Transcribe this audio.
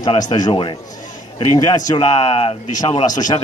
La stagione. Ringrazio diciamo, la società.